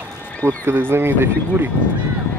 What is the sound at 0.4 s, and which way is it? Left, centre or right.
Speech, right.